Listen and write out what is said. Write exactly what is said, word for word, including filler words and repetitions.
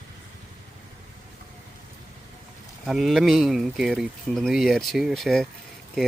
നല്ല മീൻ കയറിയിട്ടുണ്ടെന്ന് വിചാരിച്ച്, പക്ഷേ.